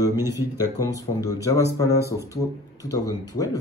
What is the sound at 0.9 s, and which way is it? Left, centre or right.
A man's voice, centre.